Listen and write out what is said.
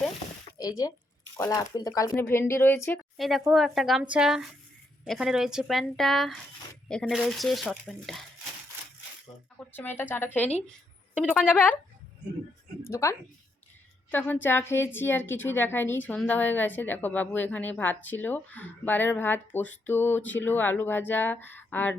এই যে কলা, আপেল, তো কালকে ভেন্ডি রয়েছে। এই দেখো একটা গামছা, এখানে রয়েছে প্যান্টটা, এখানে রয়েছে শর্ট প্যান্টটা। করছে মেয়েটা, চাটা খেয়ে নি। তুমি দোকান যাবে আর? দোকান? তখন চা খেয়েছি, আর কিছুই দেখায়নি, সন্ধ্যা হয়ে গেছে। দেখো বাবু এখানে ভাত ছিল, বারের ভাত, পোস্ত ছিল, আলু ভাজা আর।